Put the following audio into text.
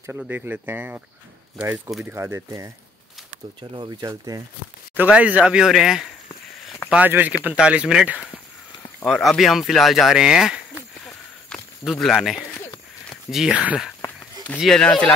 चलो देख लेते हैं और गाइस को भी दिखा देते हैं। तो चलो अभी चलते हैं। तो गाइस अभी हो रहे हैं 5:45 और अभी हम फ़िलहाल जा रहे हैं दूध लाने। जी हाँ, जी हाँ।